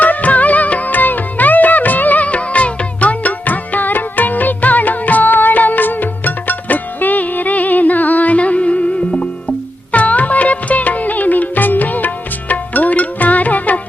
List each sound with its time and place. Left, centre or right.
0.0 s music: left
9.9 s music: left